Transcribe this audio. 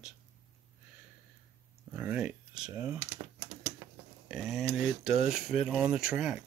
Alright, so, and it does fit on the track.